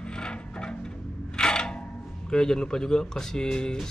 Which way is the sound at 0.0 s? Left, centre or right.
Left.